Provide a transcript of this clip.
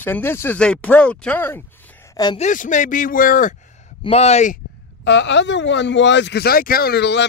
And this is a pro turn. And this may be where my other one was, because I counted 11.